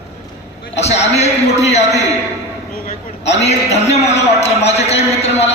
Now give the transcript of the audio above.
असे अनेक मोठी यादी आणि एक धन्य मला वाटलं. माझे काही मित्र मला.